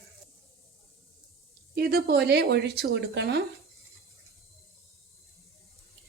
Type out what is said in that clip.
ഇതുപോലെ ഒഴിച്ചു കൊടുക്കണം.